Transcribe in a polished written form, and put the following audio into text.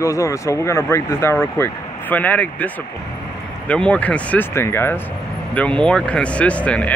Goes over, so we're gonna break this down real quick. Phanatic discipline. They're more consistent, guys. They're more consistent.